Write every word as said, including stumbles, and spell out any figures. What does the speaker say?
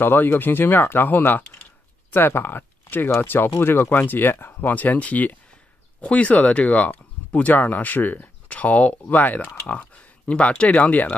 找到一个平行面，然后呢，再把这个脚部这个关节往前提，灰色的这个部件呢是朝外的啊。你把这两点呢。